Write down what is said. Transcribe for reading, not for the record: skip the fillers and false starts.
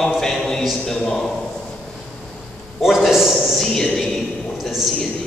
Families belong. Orthesiidae.